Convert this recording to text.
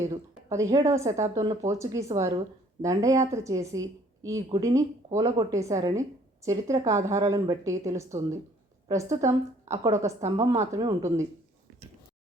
17వ శతాబ్దంలో పోర్చుగీసు వారు దండయాత్ర చేసి ఈ గుడిని కూలగొట్టేశారని చరిత్రకాధారాలను బట్టి తెలుస్తుంది. ప్రస్తుతం అక్కడ ఒక స్తంభం మాత్రమే ఉంటుంది.